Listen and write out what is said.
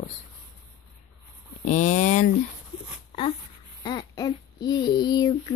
And If you.